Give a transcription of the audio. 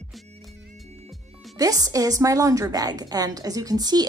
This is my laundry bag, and as you can see,